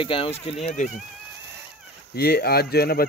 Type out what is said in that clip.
लेके आए उसके लिए। देखो ये आज जो है ना।